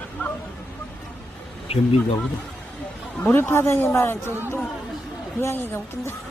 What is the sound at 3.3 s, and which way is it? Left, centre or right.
Speech, left.